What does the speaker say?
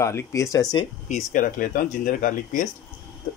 Garlic paste ऐसे piece के रख लेता हूँ, ginger garlic paste. तो